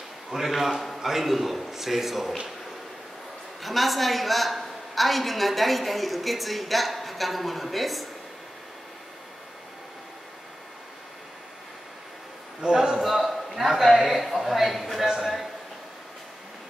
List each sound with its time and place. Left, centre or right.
0.5 s a woman's voice: centre
3.6 s a woman's voice: centre
12.6 s a man's voice: centre
13.0 s a man's voice: centre
15.0 s a sound: centre